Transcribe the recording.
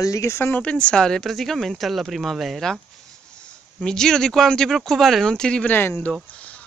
Che fanno pensare praticamente alla primavera. Mi giro di qua, non ti preoccupare, non ti riprendo.